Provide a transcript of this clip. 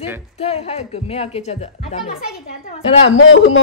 絶対早く目開けちゃダメ。頭下げて、頭。だから毛布も。